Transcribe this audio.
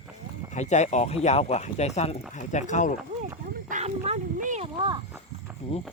หายใจออกให้ยาวกว่า หายใจสั้น หายใจเข้าลูก เฮ้ยเดี๋ยวมันตามมาถึงนี่อะพ่อ หืม